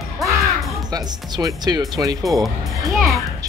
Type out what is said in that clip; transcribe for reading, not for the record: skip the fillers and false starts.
Wow. That's 2 of 24. Yeah.